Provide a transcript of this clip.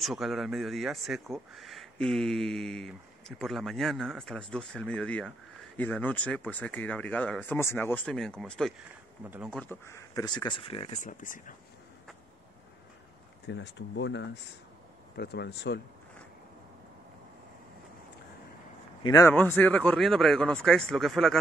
Mucho calor al mediodía, seco, y por la mañana hasta las 12 del mediodía, y la noche pues hay que ir abrigado. Ahora estamos en agosto y miren cómo estoy, un pantalón corto, pero sí que hace frío. Aquí está la piscina. Tiene las tumbonas para tomar el sol. Y nada, vamos a seguir recorriendo para que conozcáis lo que fue la casa.